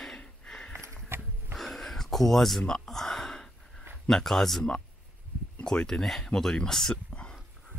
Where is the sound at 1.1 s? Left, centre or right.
Right.